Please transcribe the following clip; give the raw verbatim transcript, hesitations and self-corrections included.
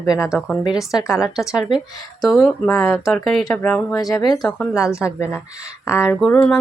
না, তখন বেরেস্তার কালারটা ছাড়বে, তো তরকারিটা ব্রাউন হয়ে যাবে, তখন লাল থাকবে না। আর গরুর মাংস।